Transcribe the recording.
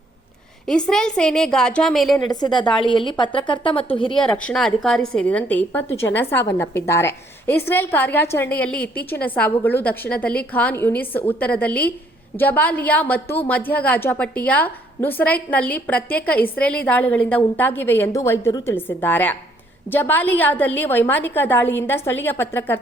Israel ಸೇನೆ Gaza ಮೇಲೆ ನಡೆಸಿದ ದಾಳಿಯಲ್ಲಿ ಪತ್ರಕರ್ತ ಮತ್ತು ಹಿರಿಯ ರಕ್ಷಣಾ ಅಧಿಕಾರಿ ಸೇರಿದಂತೆ 20 ಜನ ಸಾವನ್ನಪ್ಪಿದ್ದಾರೆ. ಇಸ್ರೇಲ್ ಕಾರ್ಯಾಚರಣೆಯಲ್ಲಿ ಇತ್ತೀಚಿನ ಸಾವುಗಳು ದಕ್ಷಿಣದಲ್ಲಿ ಖಾನ್ ಯೂನಿಸ್, ಉತ್ತರದಲ್ಲಿ ಜಬಾಲಿಯಾ ಮತ್ತು ಮಧ್ಯ ಗಾಜಾ ಪಟ್ಟಿಯ ನುಸೈರತ್ನಲ್ಲಿ ಪ್ರತ್ಯೇಕ ಇಸ್ರೇಲಿ ದಾಳಿಗಳಿಂದ ಉಂಟಾಗಿವೆ ಎಂದು ವೈದ್ಯರು ತಿಳಿಸಿದ್ದಾರೆ. ಜಬಾಲಿಯಾದಲ್ಲಿ ವೈಮಾನಿಕ ದಾಳಿಯಿಂದ ಸ್ಥಳೀಯ ಪತ್ರಕರ್ತ.